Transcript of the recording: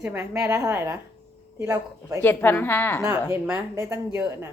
ใช่ไหมแม่ได้เท่าไหร่นะที่เราไป 7,500 น่ะเห็นไหมได้ตั้งเยอะนะ